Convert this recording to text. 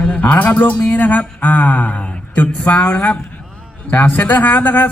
เอาละครับลูกนี้นะครับ จุดฟาวล์นะครับ จากเซนเตอร์ฮาล์ฟนะครับ